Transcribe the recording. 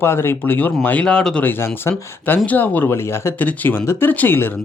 Puliyur, Mayiladuthurai junction, Thanjavur வழியாக திருச்சி வந்து திருச்சியிலிருந்து